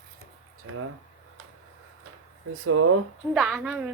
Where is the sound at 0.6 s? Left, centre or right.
Right.